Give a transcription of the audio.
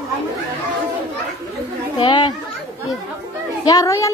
There. Yeah, Royal.